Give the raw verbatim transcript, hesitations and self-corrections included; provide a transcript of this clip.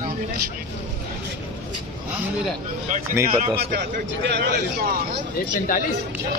नहीं पता उसको। एक पैंतालीस।